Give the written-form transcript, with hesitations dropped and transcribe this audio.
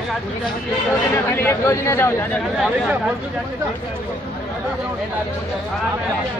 खाली एक दो जने जाओ।